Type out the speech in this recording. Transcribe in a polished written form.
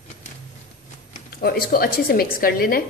और इसको अच्छे से मिक्स कर लेना है।